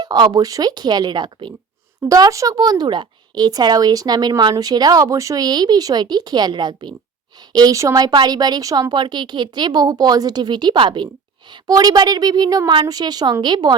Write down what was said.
অবশ্যই খেয়ালে রাখবেন। দর্শক বন্ধুরা, এছাড়াও এস নামের মানুষেরা অবশ্যই এই বিষয়টি খেয়াল রাখবেন। এই সময় পারিবারিক সম্পর্কের ক্ষেত্রে বহু পজিটিভিটি পাবেন। পরিবারের বিভিন্ন মানুষের সঙ্গে।